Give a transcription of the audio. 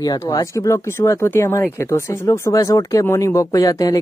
दिया था। तो आज की ब्लॉग की शुरुआत होती है हमारे खेतों से। कुछ लोग सुबह से उठ के मॉर्निंग वॉक पे जाते हैं,